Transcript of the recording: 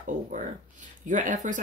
over. Your efforts